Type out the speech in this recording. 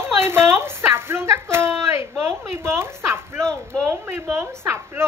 44 sọc luôn các cô ơi, 44 sọc luôn, 44 sọc luôn.